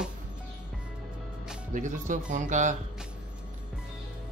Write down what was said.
देखिए दोस्तों, फ़ोन का।